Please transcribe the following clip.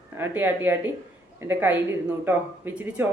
ആട്ടി ആട്ടി ആട്ടി എന്റെ കയ്യിലിരുന്നു കേട്ടോ. അപ്പോൾ ഇച്ചിരി.